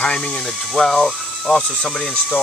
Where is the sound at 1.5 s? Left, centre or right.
Centre.